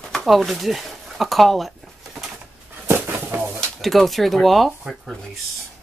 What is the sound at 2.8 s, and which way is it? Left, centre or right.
Dog, right.